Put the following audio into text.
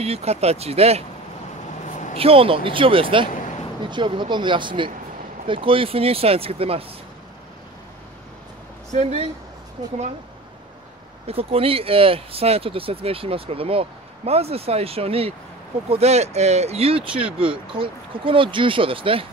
いう形で、今日の日曜日ですね。日曜日ほとんど休み。で、こういうふうにサインつけてます。Cindy, come on. で、ここに、サインをちょっと説明しますけれども、まず最初に、ここで、YouTube、ここの住所ですね。